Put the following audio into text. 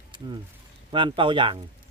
ว่านเป่าอย่าง